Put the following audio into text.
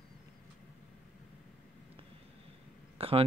Can.